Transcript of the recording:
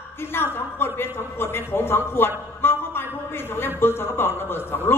กินเหล้าสองขวดเบียร์สองขวดแม่โขงสองขวดเมาเข้าไปพกมีดสองเล่มปืนสองกระบอกระเบิดสองลูก